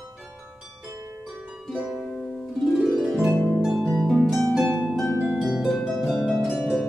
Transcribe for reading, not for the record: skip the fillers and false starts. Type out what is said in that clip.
(no speech)